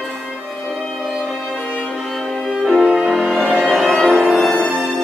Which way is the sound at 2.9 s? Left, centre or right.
Centre.